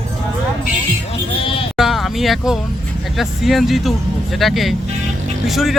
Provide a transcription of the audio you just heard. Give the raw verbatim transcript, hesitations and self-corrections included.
আমি এখন একটা সিএনজিতে উঠবো, যেটাকে কিশোরী।